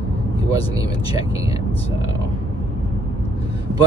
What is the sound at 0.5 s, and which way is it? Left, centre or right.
Speech, centre.